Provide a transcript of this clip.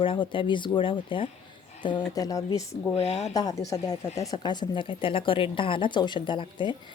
गोळ्या होत्या, 20 गोळ्या होत्या. तर त्याला 20 गोळ्या 10 दिवसात द्यायच्या होत्या, सकाळ संध्याकाळी. त्याला करेक्ट 10लाच औषध द्यावं लागते.